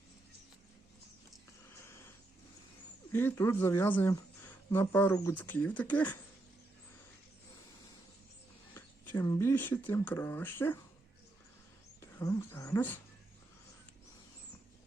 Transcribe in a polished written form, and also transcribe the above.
І тут зав'язуємо на пару гудків таких. Чим більше, тим краще. Так, зараз.